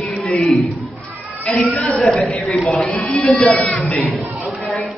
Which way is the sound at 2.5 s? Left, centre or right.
Centre.